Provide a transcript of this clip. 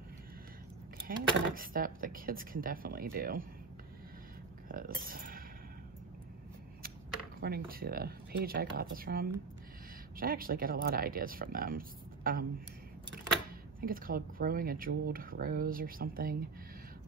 Okay, the next step the kids can definitely do, because according to the page I got this from, which I actually get a lot of ideas from them. I think it's called Growing a Jeweled Rose or something.